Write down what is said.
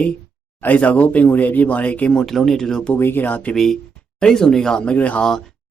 အဲဒီစာကိုပင်ကိုယ်ရဲ့အပြည့်ပါတဲ့ကိတ်မုန့်တစ်လုံးနဲ့အတူတူပို့ပေးခဲ့တာဖြစ်ပြီးအဲဒီစုံတွေကမက်ဂရက်ဟာ